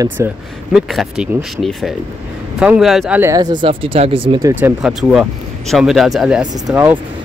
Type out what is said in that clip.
Mit kräftigen Schneefällen. Fangen wir als allererstes auf die Tagesmitteltemperatur. Schauen wir da als allererstes drauf.